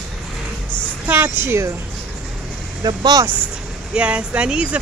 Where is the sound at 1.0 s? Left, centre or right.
Right.